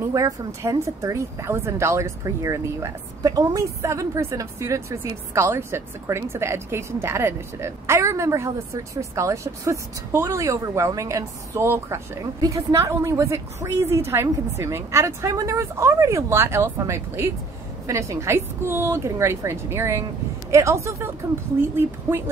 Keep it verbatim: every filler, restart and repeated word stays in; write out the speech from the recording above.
Anywhere from ten to thirty thousand dollars per year in the U S, but only seven percent of students receive scholarships, according to the Education Data Initiative. I remember how the search for scholarships was totally overwhelming and soul-crushing, because not only was it crazy time-consuming at a time when there was already a lot else on my plate, finishing high school, getting ready for engineering, it also felt completely pointless.